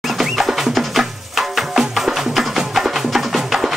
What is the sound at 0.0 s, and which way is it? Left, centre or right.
Music, centre.